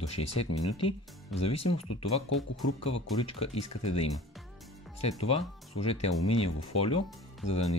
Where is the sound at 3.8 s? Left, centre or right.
Centre.